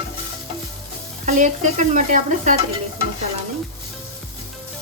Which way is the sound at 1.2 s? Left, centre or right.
Right.